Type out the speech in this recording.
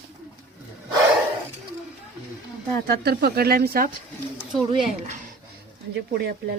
आता हातात तर पकडला मी साप, सोडू यायला, म्हणजे पुढे आपल्याला.